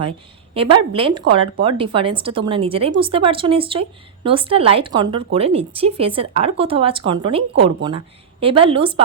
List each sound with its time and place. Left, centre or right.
0.5 s speech: centre